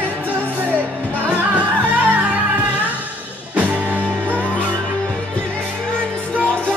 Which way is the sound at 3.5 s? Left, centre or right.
Right.